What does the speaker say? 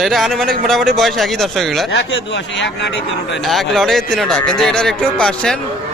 এটা আনুমানিক মোটামুটি বয়স একই দর্শক এগুলো। একে দু আসে, এক নাটে তিনটাই। এক লড়ে তিনটা, কিন্তু এটার একটু পার্সেন্ট।